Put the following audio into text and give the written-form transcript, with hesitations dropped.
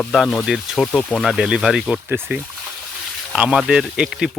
পদ্মা নদীর ছোট পোনা ডেলিভারি করতেছি। আমাদের একটি।